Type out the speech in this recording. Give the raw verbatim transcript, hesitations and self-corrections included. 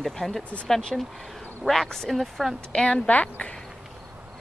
Independent suspension, racks in the front and back.